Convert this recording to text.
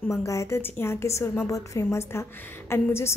मंगाया था। यहाँ के शोरमा बहुत फेमस था एंड मुझे।